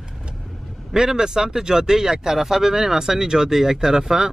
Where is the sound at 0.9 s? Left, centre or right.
Centre.